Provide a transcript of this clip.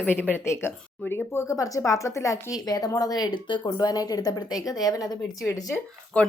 വരുമ്പോഴത്തേക്ക്. മുരിങ്ങപ്പൂവൊക്കെ പറിച്ച് പാത്രത്തിലാക്കി വേദമോളത് എടുത്ത് കൊണ്ടുപോകാനായിട്ട് എടുത്തപ്പോഴത്തേക്ക് ദേവൻ അത് പിടിച്ച് പിടിച്ച്.